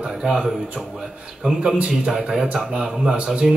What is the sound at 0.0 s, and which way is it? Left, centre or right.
Speech, centre.